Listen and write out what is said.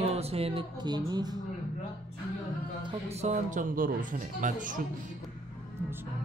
것의 느낌이 턱선 정도로 우선에 맞추고. 우선.